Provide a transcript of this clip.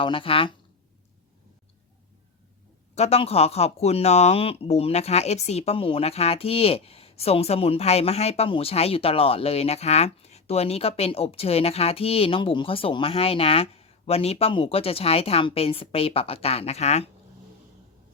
นะคะ ก็ต้องขอขอบคุณน้องบุ๋มนะคะ FC ป้าหมูนะคะที่ส่งสมุนไพรมาให้ป้าหมูใช้อยู่ตลอดเลยนะคะ ตัวนี้ก็เป็นอบเชยนะคะ ที่น้องบุ๋มเขาส่งมาให้นะ วันนี้ป้าหมูก็จะใช้ทำเป็นสเปรย์ปรับอากาศนะคะ